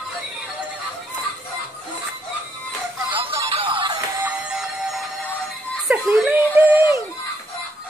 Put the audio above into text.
Safely landing!